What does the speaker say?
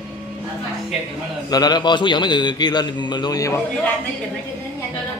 Rồi rồi bo xuống dẫn mấy người kia lên mình luôn nha bo.